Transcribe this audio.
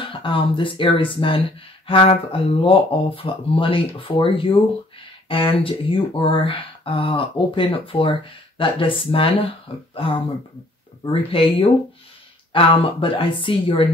This Aries man have a lot of money for you, and you are open for that this man repay you. But I see your